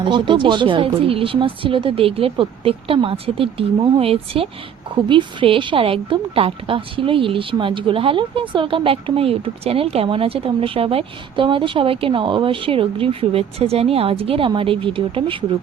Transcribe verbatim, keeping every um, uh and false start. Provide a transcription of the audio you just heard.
কত বড় সাইজের ইলিশ মাছ ছিল তো দেখলে, প্রত্যেকটা মাছেতে ডিমও হয়েছে, খুবই ফ্রেশ আর একদম টাটকা ছিল ইলিশ মাছগুলো। Hello friends, welcome back to my YouTube channel. কেমন আছে তোমরা সবাই? তোমাদের সবাইকে নববর্ষের অগ্রিম শুভেচ্ছা জানিয়ে আজকের আমার এই ভিডিওটা আমি শুরু।